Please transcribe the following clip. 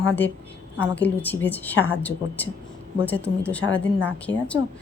মহাদেব আমাকে লুচি ভেজে সাহায্য করছে, বলছে তুমি তো সারাদিন না খেয়ে আছো।